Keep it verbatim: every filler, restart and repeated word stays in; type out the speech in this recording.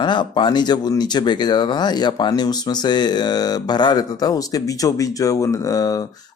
है ना, पानी जब नीचे बह के जाता था या पानी उसमें से भरा रहता था, उसके बीचों बीच जो है वो।